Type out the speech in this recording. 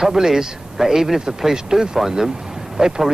Trouble is that even if the police do find them, they probably